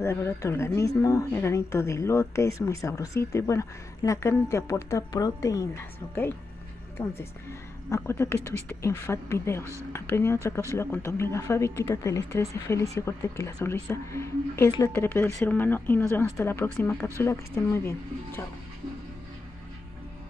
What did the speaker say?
Dar a tu organismo. El granito de elote es muy sabrosito y bueno, la carne te aporta proteínas, ¿ok? Entonces, acuérdate que estuviste en Fat Videos, aprendiendo otra cápsula con tu amiga Fabi. Quítate el estrés, sé feliz y acuérdate que la sonrisa es la terapia del ser humano. Y nos vemos hasta la próxima cápsula. Que estén muy bien. Chao.